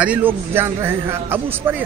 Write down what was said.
लोग जान रहे हैं। अब उस पर।